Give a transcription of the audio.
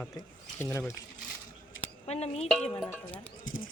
కిందనే పెట్టు. మొన్న మీది ఏమన్నా?